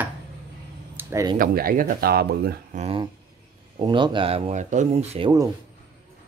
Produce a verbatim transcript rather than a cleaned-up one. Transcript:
Đây là những cọng rễ rất là to bự nè. Ừ. Uống nước là tới muốn xỉu luôn.